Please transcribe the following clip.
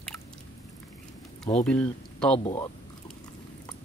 Mobil Tobot.